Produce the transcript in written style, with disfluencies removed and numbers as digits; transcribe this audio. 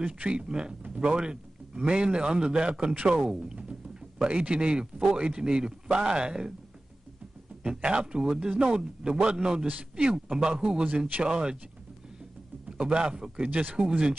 This treatment brought it mainly under their control. By 1884, 1885, and afterward, there wasn't no dispute about who was in charge of Africa, just who was in